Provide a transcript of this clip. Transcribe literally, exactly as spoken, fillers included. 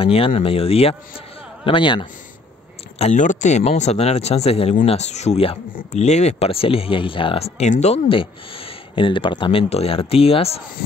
Mañana, al mediodía, la mañana. Al norte vamos a tener chances de algunas lluvias leves, parciales y aisladas. ¿En dónde? En el departamento de Artigas.